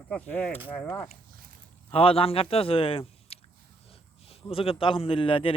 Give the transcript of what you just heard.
হ্যাঁ, ধান কাটতেছে। আলহামদুলিল্লাহ।